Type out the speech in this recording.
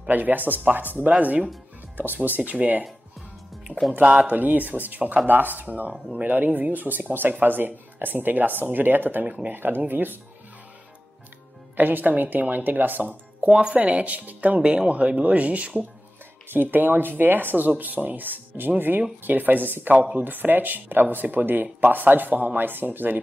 Para diversas partes do Brasil. Então, se você tiver um contrato ali, se você tiver um cadastro no Melhor Envios, você consegue fazer essa integração direta também com o Mercado Envios. A gente também tem uma integração com a Frenet, que também é um hub logístico, que tem diversas opções de envio, que ele faz esse cálculo do frete para você poder passar de forma mais simples ali.